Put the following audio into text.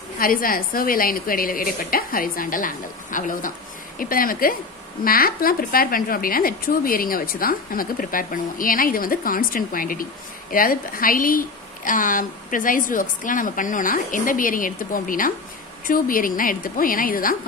Survey லைனுக்கும் இடையில இடைப்பட்ட horizontal angle, அவ்வளவுதான். இப்போ நமக்கு மேப்லாம் ப்ரிப்பேர் பண்ணுறோம் அப்படின்னா இந்த ட்ரூ பியரிங்கை வச்சு தான் நமக்கு ப்ரிப்பேர் பண்ணுவோம். ஏன்னா இது வந்து கான்ஸ்டன்ட் குவான்டிட்டி. ஏதாவது ஹைலி ப்ரிசைஸ்டு ஒர்க்ஸ்க்குலாம் நம்ம பண்ணோம்னா எந்த பியரிங் எடுத்துப்போம் அப்படின்னா ட்ரூ பியரிங் தான் எடுத்துப்போம். ஏன்னா இதுதான்.